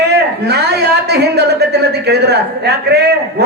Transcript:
ನಾ ಯಾಕೆ ಹಿಂಗ ಅಲ್ಲಕತ್ತೀನಿ ಅಂತ ಕೇಳಿದ್ರ? ಯಾಕ್ರಿ?